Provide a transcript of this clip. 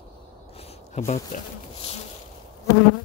How about that?